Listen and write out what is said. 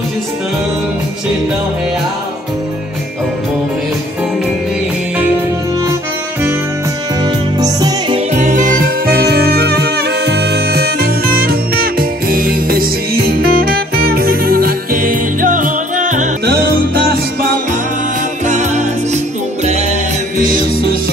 Distante, tão real, tão bom perfume. Sei lá, investi tudo naquele olhar, tantas palavras num breve sussurro.